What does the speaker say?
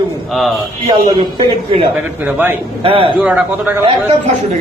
কি আল্লাহ, প্যাকেট করে। প্যাকেট করে ভাই। হ্যাঁ। জোড়াটা কত টাকা লাগবে? একদম 700 টাকা।